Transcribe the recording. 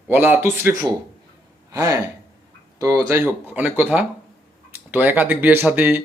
ওয়ালা তুসরিফু। হ্যাঁ, তো যাই হোক, অনেক কথা। তো একাধিক বিয়ে শাদী।